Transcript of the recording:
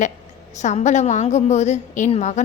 சம்பளம் வாங்கும்போது என் மகன்.